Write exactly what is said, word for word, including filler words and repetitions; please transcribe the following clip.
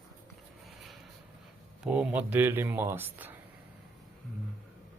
По моделі Mast.